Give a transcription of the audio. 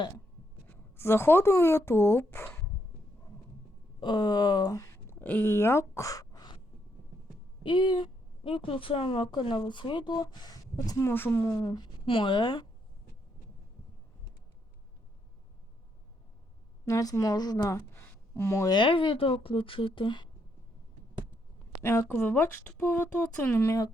Заходимо в YouTube. Як і включаємо яке-небудь відео. От можемо моє. Навіть можна моє відео включити. Як ви бачите, по відео, це не мій.